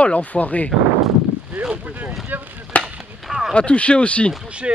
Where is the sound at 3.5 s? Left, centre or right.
Left.